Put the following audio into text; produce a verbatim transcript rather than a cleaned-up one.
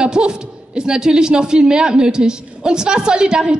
Verpufft, ist natürlich noch viel mehr nötig. Und zwar Solidarität.